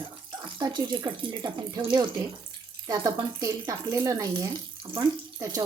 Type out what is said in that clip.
आत्ताचे जे कटलेट आपण ठेवले होते त्यात आपण तेल टाकलेलं नाही आहे. आपण त्याच्या.